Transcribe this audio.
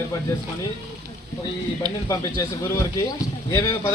ఏర్పాటు చేసుకొని ఈ బండిని పంపించేసి గురువురికి ఏమేమి.